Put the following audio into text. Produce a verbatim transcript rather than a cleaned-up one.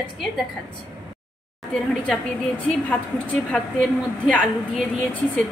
আজকে দেখাচ্ছি। ভাতের হাঁড়ি চাপিয়ে দিয়েছি, ভাত ফুটছে, ভাতের মধ্যে আলু দিয়ে দিয়েছি।